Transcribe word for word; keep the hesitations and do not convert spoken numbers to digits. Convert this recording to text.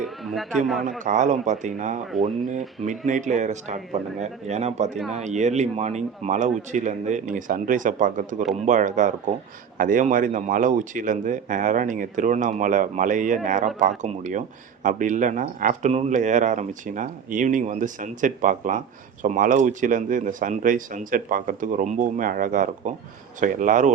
முக்கியமான காலம் பார்த்தீங்கன்னா ஒன்று மிட் நைட்டில் ஏற ஸ்டார்ட் பண்ணுங்கள். ஏன்னா பார்த்தீங்கன்னா ஏர்லி மார்னிங் மலை உச்சியிலேருந்து நீங்கள் சன்ரைஸை பார்க்கறதுக்கு ரொம்ப அழகாக இருக்கும். அதே மாதிரி இந்த மலை உச்சியிலேருந்து நேராக நீங்கள் திருவண்ணாமலை மலையே நேராக பார்க்க முடியும். அப்படி இல்லைன்னா ஆஃப்டர்நூனில் ஏற ஆரம்பிச்சிங்கன்னா ஈவினிங் வந்து சன்செட் பார்க்கலாம். ஸோ மலை உச்சியிலேருந்து இந்த சன்ரைஸ் சன்செட் பார்க்கறதுக்கு ரொம்பவுமே அழகாக இருக்கும். ஸோ எல்லோரும்.